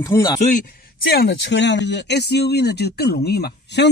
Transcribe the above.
通的，所以这样的车辆就是 SUV 呢就更容易嘛，相。